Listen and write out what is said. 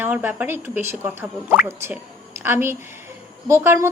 নেওয়ার ব্যাপারে একটু বেশি কথা বলতে হচ্ছে। আমি বোকার মতো।